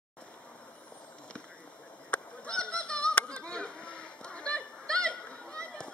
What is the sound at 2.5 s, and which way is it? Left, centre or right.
Honk, centre.